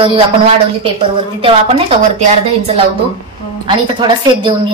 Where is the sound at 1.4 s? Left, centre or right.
Centre.